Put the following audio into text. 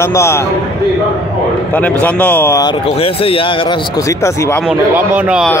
Están empezando a recogerse, ya agarrar sus cositas y vámonos, vámonos.